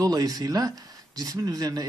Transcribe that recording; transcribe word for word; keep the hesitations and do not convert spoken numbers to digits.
Dolayısıyla cismin üzerine